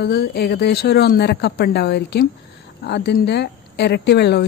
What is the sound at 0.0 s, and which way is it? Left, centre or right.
Speech, left.